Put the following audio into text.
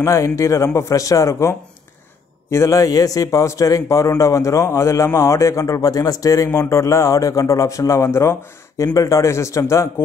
Interior ரொம்ப ஃப்ரெஷ்ஷாக இருக்கும். இதில் AC, power steering, power window வந்துடும். அது இல்லாமல் ஆடியோ கண்ட்ரோல் பார்த்தீங்கன்னா ஸ்டேரிங் மவுண்டோடில் ஆடியோ கண்ட்ரோல் ஆப்ஷன்லாம் வந்துடும். Inbuilt audio system தான்.